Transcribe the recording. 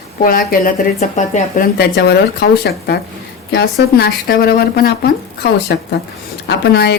पोळा केला तरी चपाती आपण त्याच्याबरोबर खाऊ शकतात की असंच नाश्त्याबरोबर पण आपण खाऊ शकतात. आपण.